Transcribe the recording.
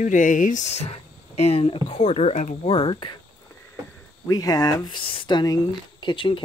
2 days and a quarter of work, we have stunning kitchen.